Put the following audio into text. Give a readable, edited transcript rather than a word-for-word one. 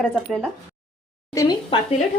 करायचं आपल्याला. ते मी पातेलं.